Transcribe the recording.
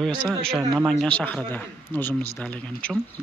Bu esa o'sha Namangan shahrida o'zimizdaligini uchun.